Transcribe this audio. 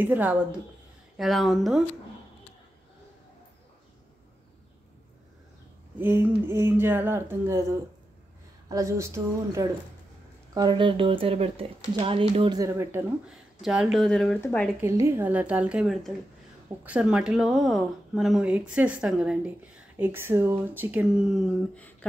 ఇది రావద్దు. ఎలా ఉందో ఏం చేయాలో అర్థం కాదు. అలా చూస్తూ ఉంటాడు. కారిడార్ డోర్ తెరబెడితే, జాలీ డోర్ తెరబెట్టాను, జాలి డోర్ తెరబెడితే బయటకు వెళ్ళి అలా తలకాయ పెడతాడు. ఒకసారి మట్టిలో మనము ఎగ్స్ వేస్తాం కదండి, ఎగ్స్ చికెన్.